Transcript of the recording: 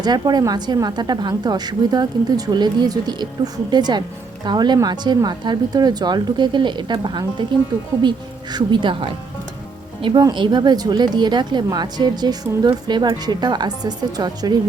ভাজার পরে মাছের মাথাটা ভাঙতে অসুবিধা হয়, কিন্তু ঝোলে দিয়ে যদি একটু ফুটে যায় তাহলে মাছের মাথার ভিতরে জল ঢুকে গেলে এটা ভাঙতে কিন্তু খুবই সুবিধা হয়। এবং এইভাবে ঝোলে দিয়ে রাখলে মাছের যে সুন্দর ফ্লেভার সেটাও আস্তে আস্তে চচ্চড়ির।